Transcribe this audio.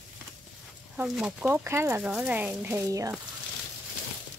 Thân mộc cốt khá là rõ ràng thì.